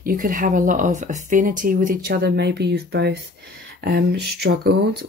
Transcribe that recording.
You could have a lot of affinity with each other. Maybe you've both struggled.